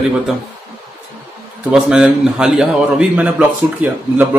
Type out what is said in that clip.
नहीं पता। तो बस मैंने अभी नहा लिया और अभी मैंने ब्लॉग शूट किया, मतलब।